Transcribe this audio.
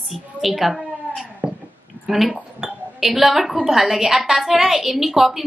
এই কাপ, মানে এগুলো আমার খুব ভালো লাগে। আর তাছাড়া এমনি কফি।